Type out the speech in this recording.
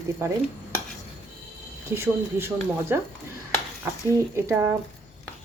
পারেন, ভীষণ ভীষণ মজা। আপনি এটা।